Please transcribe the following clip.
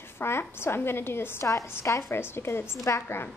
Front, so I'm going to do the sky first because it's the background.